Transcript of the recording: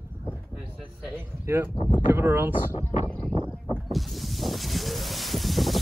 Is this safe? Yep, give it a rinse.